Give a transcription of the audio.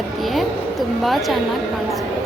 ತುಂಬಾ ಚೆನ್ನಾಗಿ ಕಾಣಿಸುತ್ತೆ.